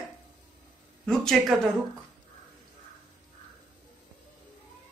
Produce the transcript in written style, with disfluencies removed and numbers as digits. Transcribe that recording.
रुक, चेक करता, रुक।